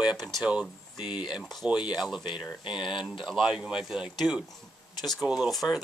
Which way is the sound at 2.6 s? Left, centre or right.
Left.